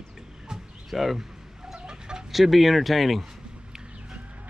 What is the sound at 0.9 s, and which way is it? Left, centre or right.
Speech, centre.